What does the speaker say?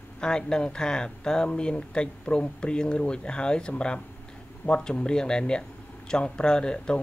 អាចដឹងថាតើមានកិច្ចព្រមព្រៀងរួចហើយសម្រាប់បទចម្រៀងដែលអ្នកចង់ប្រើទាក់ទង។